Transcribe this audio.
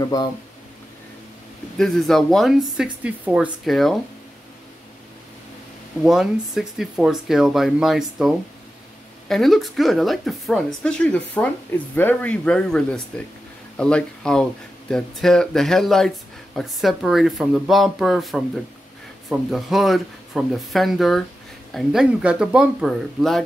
About. This is a 1/64 scale. 1/64 scale by Maisto. And it looks good. I like the front, especially the front is very, very realistic. I like how the headlights are separated from the bumper, from the hood, from the fender. And then you got the bumper, black.